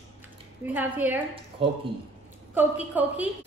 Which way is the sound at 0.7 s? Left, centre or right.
Centre.